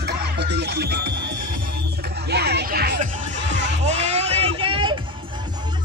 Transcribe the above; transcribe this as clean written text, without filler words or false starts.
Yeah. Oh, AJ.